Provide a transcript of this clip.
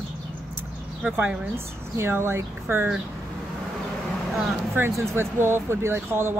requirements. You know, like for instance, with wolf would be like Call the